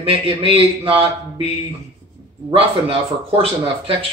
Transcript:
It may not be rough enough or coarse enough texture.